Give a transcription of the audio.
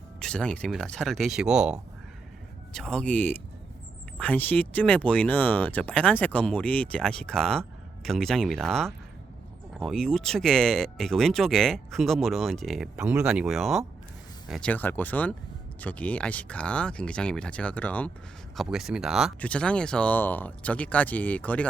주차장이 있습니다. 차를 대시고 저기 1시쯤에 보이는 저 빨간색 건물이 이제 아시카 경기장입니다. 이 우측에, 그 왼쪽에 큰 건물은 이제 박물관이고요. 제가 갈 곳은 저기 아시카 경기장입니다. 제가 그럼 가보겠습니다. 주차장에서 저기까지 거리가